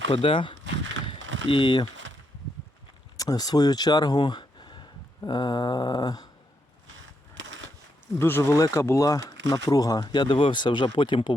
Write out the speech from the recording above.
ПД. І в свою чергу дуже велика була напруга. Я дивився вже потім по